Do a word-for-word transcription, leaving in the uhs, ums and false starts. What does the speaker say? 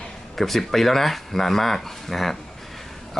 เกือบ สิบ ปีแล้วนะ นานมากนะฮะ